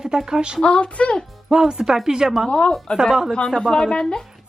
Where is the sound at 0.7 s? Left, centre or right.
Left.